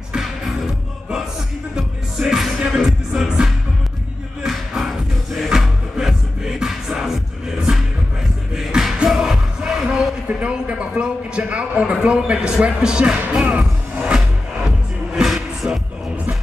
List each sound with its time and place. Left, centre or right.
0.1 s music: centre
10.2 s a man's voice: centre
13.3 s music: centre
15.1 s music: centre